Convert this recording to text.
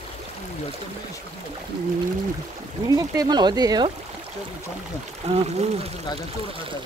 열댓 명씩. 문곡댐은 어디예요? 저기 정선. 정선에서 나전 쪽으로 가다.